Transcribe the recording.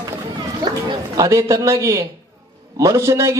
ಅದೇ ತರನಾಗಿ ಮನುಷ್ಯನಾಗಿ.